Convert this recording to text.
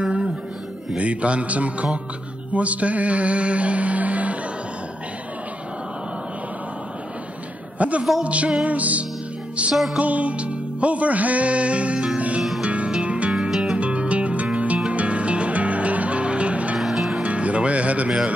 Me bantam cock was dead. And the vultures circled overhead. You're away ahead of me out.